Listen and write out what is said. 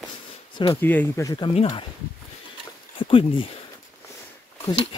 Solo a chi gli piace camminare. E quindi così.